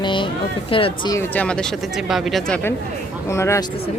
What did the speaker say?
অপেক্ষায় আছি, ওই যে আমাদের সাথে যে বাবিরা যাবেন ওনারা আসতেছেন।